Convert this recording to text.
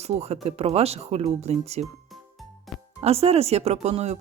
Слухати про ваших улюбленців. А зараз я пропоную.